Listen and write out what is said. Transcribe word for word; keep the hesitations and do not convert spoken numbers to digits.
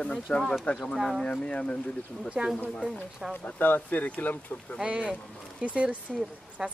Na mchango hata kama na mia mia mia mbili tumpatie mama. Mchango tena inshallah. Hata wasiri kila mtu ampe mwenyewe Eh, mama. Kisiri siri. Sasa.